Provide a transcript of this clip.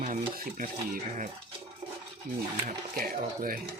มาณ10 นาทีนะครับ นี่นะครับ แกะออกเลย